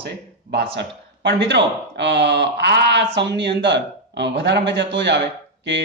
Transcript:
62. પણ મિત્રો, આ સમની અંદર વધારે મજા તો જ આવે કે.